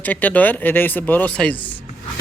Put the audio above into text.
চারটা ডয়ার, এটা হচ্ছে বড় সাইজ।